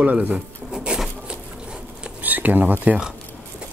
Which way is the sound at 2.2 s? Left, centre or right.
Right.